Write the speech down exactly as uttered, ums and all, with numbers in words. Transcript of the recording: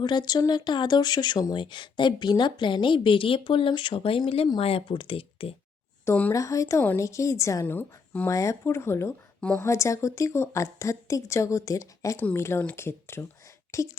ঘোরার জন্য একটা আদর্শ সময়, তাই বিনা প্ল্যানেই বেরিয়ে পড়লাম সবাই মিলে মায়াপুর দেখতে। তোমরা হয়তো অনেকেই জানো, মায়াপুর হলো মহাজাগতিক ও আধ্যাত্মিক জগতের এক মিলন ক্ষেত্র। ঠিক।